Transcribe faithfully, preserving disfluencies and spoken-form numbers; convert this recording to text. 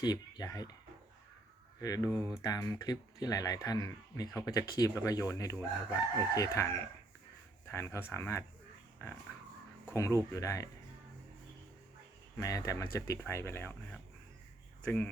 คีบย้าย หรือดูตามคลิปที่หลาย ๆ ท่านนี่เขาก็จะคีบแล้วก็โยนให้ดูนะครับว่าโอเคฐาน ฐานเขาสามารถ คงรูปอยู่ได้ แม้แต่มันจะติดไฟไปแล้วนะครับ ซึ่ง